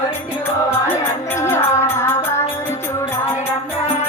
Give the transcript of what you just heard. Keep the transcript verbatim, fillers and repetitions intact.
అన్నయ్యా, నా బాధలు చూడాలి అన్నా.